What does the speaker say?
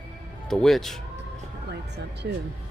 The witch. That lights up too.